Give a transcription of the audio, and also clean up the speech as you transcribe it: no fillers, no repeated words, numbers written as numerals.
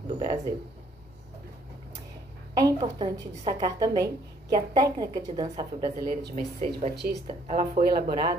Do Brasil. É importante destacar também que a técnica de dança afro-brasileira de Mercedes Batista, ela foi elaborada